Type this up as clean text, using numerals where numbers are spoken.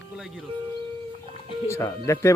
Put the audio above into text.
আচ্ছা, দেখতে।